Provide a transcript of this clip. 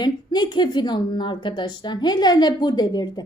Ne kefil olun arkadaşlar. Hele hele bu devirde.